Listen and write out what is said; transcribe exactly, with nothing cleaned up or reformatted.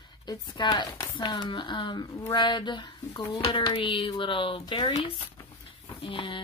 It's got some um, red glittery little berries, and